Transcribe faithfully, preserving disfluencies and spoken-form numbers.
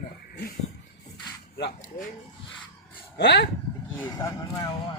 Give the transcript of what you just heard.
ละ ฮะ ตะกี้ตอนมันมาว่า